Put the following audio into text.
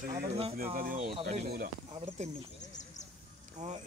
അവിടുന്ന് അടിമൂല. അവിടെ തെന്നും. ആ.